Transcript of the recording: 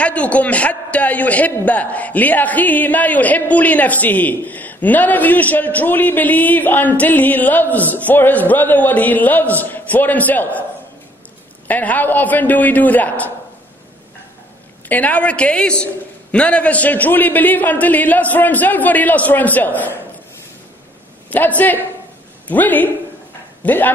أحدكم حتى يحب لأخيه ما يحب لنفسه. None of you shall truly believe until he loves for his brother what he loves for himself. And how often do we do that? In our case, none of us shall truly believe until he loves for himself what he loves for himself. That's it. Really.